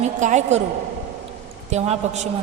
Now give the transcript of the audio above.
मी काय करू? तेव्हा पक्षी.